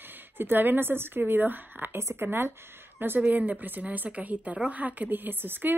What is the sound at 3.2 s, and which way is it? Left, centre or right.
A woman's voice, right.